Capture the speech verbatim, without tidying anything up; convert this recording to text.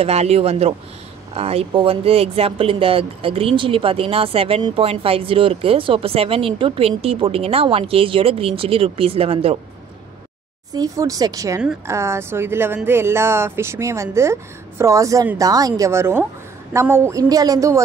Value வந்துடும். இப்போது வந்து எக்ஸாம்பிள் இந்த க்ரீன் சில்லி பார்த்தீங்கன்னா seven point five zero இருக்குது. ஸோ இப்போ seven into twenty போட்டிங்கன்னா ஒன் கேஜியோட க்ரீன் சில்லி ருப்பீஸில் வந்துடும். Sea food section. So இதில் வந்து எல்லா ஃபிஷ்ஷுமே வந்து ஃப்ராசன் தான் இங்கே வரும். நம்ம இந்தியாவிலேருந்தும்.